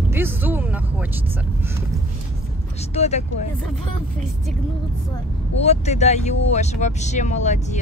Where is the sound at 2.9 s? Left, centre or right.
Centre.